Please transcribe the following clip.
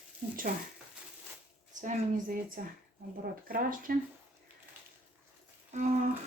Нічого. Це, мені здається, наоборот, краще. Ох.